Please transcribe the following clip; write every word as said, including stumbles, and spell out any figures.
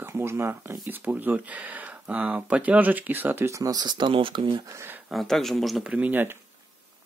Можно использовать потяжечки, соответственно, с остановками. Также можно применять.